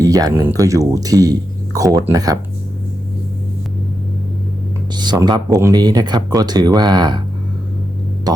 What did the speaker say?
อีกอย่างหนึ่งก็อยู่ที่โค้ดนะครับ สำหรับองค์นี้นะครับก็ถือว่า